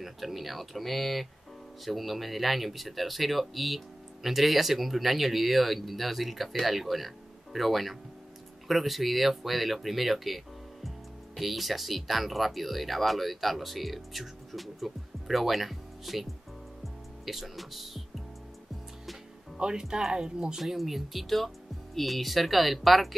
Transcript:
Nos termina otro mes, segundo mes del año, empieza el tercero y en 3 días se cumple un año el video intentando hacer el café de Dalgona. Pero bueno, creo que ese video fue de los primeros que hice así, tan rápido de grabarlo, editarlo, así. Pero bueno, sí, eso nomás. Ahora está hermoso, hay un vientito y cerca del parque.